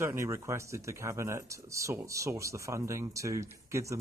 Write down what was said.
Certainly requested the Cabinet source the funding to give them.